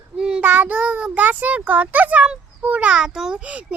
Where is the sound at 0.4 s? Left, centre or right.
Right.